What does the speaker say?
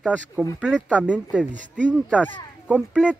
Completamente distintas, completamente.